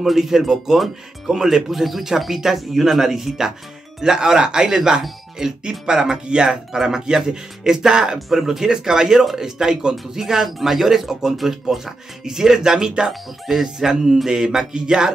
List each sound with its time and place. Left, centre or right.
0.0 s speech: centre